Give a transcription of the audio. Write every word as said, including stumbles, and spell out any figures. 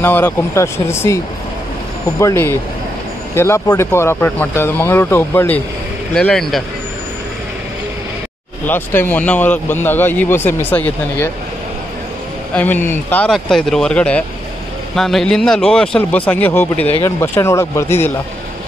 ಅವರ ಕುಮಟಾ, ಶಿರಸಿ, ಹುಬ್ಬಳ್ಳಿ, ಯಲ್ಲಾಪುರ ಡಿಪೋ ಅವ್ರು ಆಪ್ರೇಟ್ ಮಾಡ್ತಾ ಇರೋದು. Mangaluru to Hubballi Leyland. Last time one ಅವರ್ಗೆ ಬಂದಾಗ ಈ ಬಸ್ಸೇ ಮಿಸ್ ಆಗಿತ್ತು ನನಗೆ. I mean ಟಾರ್ ಆಗ್ತಾಯಿದ್ರು ಹೊರಗಡೆ. ನಾನು ಇಲ್ಲಿಂದ ಅಲ್ಲಿ ಹೋಗೋಷ್ಟರಲ್ಲಿ ಬಸ್ ಹಂಗೆ ಹೋಗ್ಬಿಟ್ಟಿದೆ, ಯಾಕಂದ್ರೆ ಬಸ್ ಸ್ಟ್ಯಾಂಡ್ ಒಳಗೆ ಬರ್ತಿದ್ದಿಲ್ಲ.